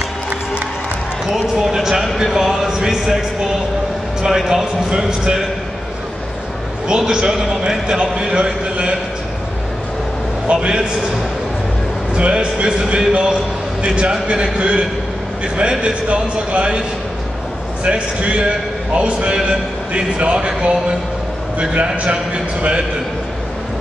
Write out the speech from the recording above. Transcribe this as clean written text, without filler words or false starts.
Kurz vor der Championwahl Swiss Expo 2015. Wunderschöne Momente haben wir heute erlebt. Aber jetzt, zuerst müssen wir noch die Champion küren. Ich werde jetzt dann sogleich 6 Kühe auswählen, die in Frage kommen, für Grand Champion zu werden.